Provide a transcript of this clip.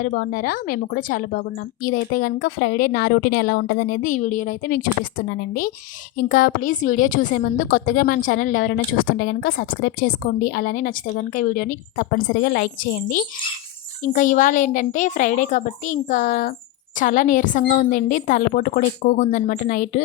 బాగున్నారా? మేము కూడా చాలా బాగున్నాం. ఇదైతే కనుక ఫ్రైడే నా రొటీన్ ఎలా ఉంటుంది అనేది ఈ వీడియోలో అయితే మీకు చూపిస్తున్నానండి. ఇంకా ప్లీజ్ వీడియో చూసే ముందు కొత్తగా మన ఛానల్ ఎవరైనా చూస్తుంటే కనుక సబ్స్క్రైబ్ చేసుకోండి. అలానే నచ్చితే కనుక వీడియోని తప్పనిసరిగా లైక్ చేయండి. ఇంకా ఇవాళ ఏంటంటే ఫ్రైడే కాబట్టి ఇంకా చాలా నీరసంగా ఉందండి. తలపోటు కూడా ఎక్కువగా ఉందన్నమాట నైట్.